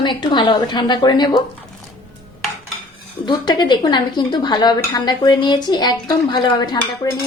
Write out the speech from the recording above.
একটু ভালোভাবে ঠান্ডা করে নেব। দুধটাকে দেখুন আমি কিন্তু ভালোভাবে ঠান্ডা করে নিয়েছি, একদম ভালোভাবে ঠান্ডা করে নিয়েছি।